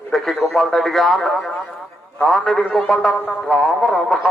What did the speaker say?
দেখি গোপালটা এদিকে আন, আন এদিকে গোপালটা। রাম রাম।